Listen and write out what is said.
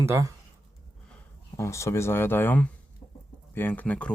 O, sobie zajadają. Piękny kruk.